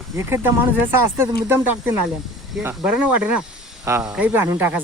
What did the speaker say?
एखादा माणूस जसा असतं तर मुद्दाम टाकते नाल्यान, ते बरं नाही वाटे ना. काही बी आणून टाकायचं.